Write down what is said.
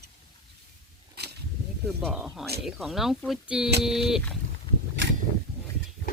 นี่คือบ่อหอยของน้องฟูจิ